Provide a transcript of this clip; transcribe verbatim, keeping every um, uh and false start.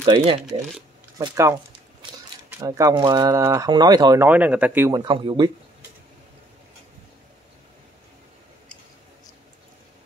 Kỹ nha, để mất công. Công không nói thôi, nói nên người ta kêu mình không hiểu biết.